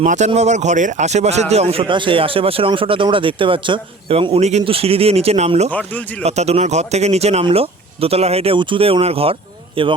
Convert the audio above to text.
মাচান বাবার ঘরের আশেপাশের যে অংশটা, সেই আশেপাশের অংশটা তোমরা দেখতে পাচ্ছ। এবং উনি কিন্তু সিঁড়ি দিয়ে নিচে নামলো, অর্থাৎ ওনার ঘর থেকে নিচে নামলো। দোতলা হাইটে উঁচুতে ওনার ঘর। এবং